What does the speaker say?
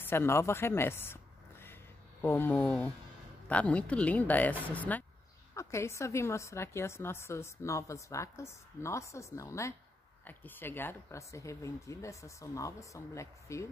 Essa é a nova remessa. Como tá muito linda essas, né? Ok, só vim mostrar aqui as nossas novas vacas. Nossas não, né? Aqui chegaram para ser revendidas. Essas são novas, são Blackfield.